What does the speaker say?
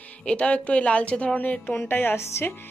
এটাও একটু ওই লালচে ধরনের টোনটাই আসছে।